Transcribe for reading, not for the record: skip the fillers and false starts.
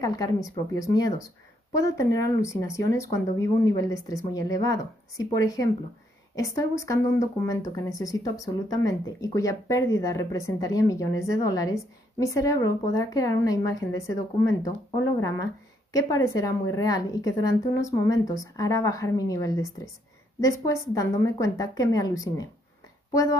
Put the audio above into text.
Calcar mis propios miedos. Puedo tener alucinaciones cuando vivo un nivel de estrés muy elevado. Si, por ejemplo, estoy buscando un documento que necesito absolutamente y cuya pérdida representaría millones de dólares, mi cerebro podrá crear una imagen de ese documento, holograma, que parecerá muy real y que durante unos momentos hará bajar mi nivel de estrés. Después, dándome cuenta que me aluciné. Puedo